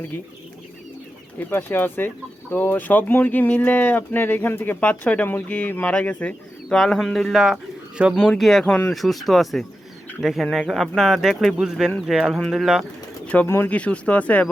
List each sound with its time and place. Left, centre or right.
1.4 s speech: left
4.8 s speech: centre
6.7 s speech: centre
8.1 s speech: centre
13.2 s speech: centre